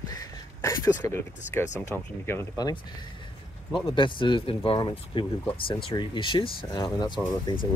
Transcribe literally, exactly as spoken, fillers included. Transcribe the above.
It feels like a bit of a disco sometimes when you go into Bunnings. Not the best of environment for people who've got sensory issues, um, and that's one of the things that we